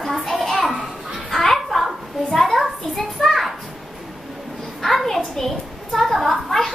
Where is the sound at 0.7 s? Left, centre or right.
Right.